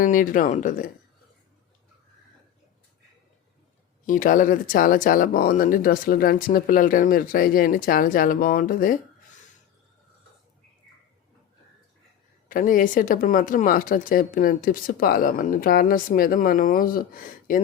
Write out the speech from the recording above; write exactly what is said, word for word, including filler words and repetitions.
నీట్గా ఉంటుంది. ఈ కలర్ అయితే చాలా చాలా బాగుందండి. డ్రెస్సులు కానీ చిన్నపిల్లలకైనా మీరు ట్రై చేయండి, చాలా చాలా బాగుంటుంది. కానీ వేసేటప్పుడు మాత్రం మాస్టర్ చెప్పిన టిప్స్ ఫాలో అవ్వండి. కార్నర్స్ మీద మనము.